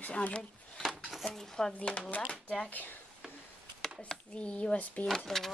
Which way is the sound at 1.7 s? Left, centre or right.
Left.